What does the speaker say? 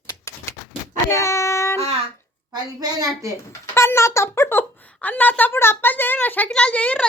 పగిలిపోయినట్టే. అన్న తప్పుడు, అన్న తప్పుడు, అప్పలు చేయరా, షకిలాలు చేయర్రా.